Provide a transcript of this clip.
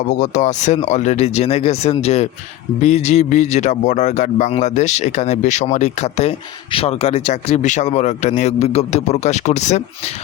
অবগত আছেন, অলরেডি জেনে গেছেন যে বিজিবি, যেটা বর্ডার গার্ড বাংলাদেশ, এখানে বেসামরিক খাতে সরকারি চাকরি বিশাল বড় একটা নিয়োগ বিজ্ঞপ্তি প্রকাশ করছে।